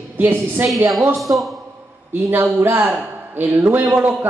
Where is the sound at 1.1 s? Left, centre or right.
Centre.